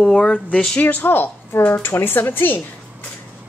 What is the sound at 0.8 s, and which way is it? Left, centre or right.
Speech, left.